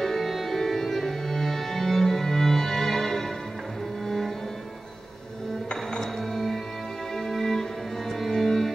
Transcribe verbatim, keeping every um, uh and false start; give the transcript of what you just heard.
(no speech)